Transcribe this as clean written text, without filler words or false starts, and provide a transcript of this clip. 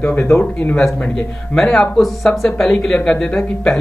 हो without investment के। मैंने आपको सबसे पहले ही क्लियर कर दिया था कि पहले।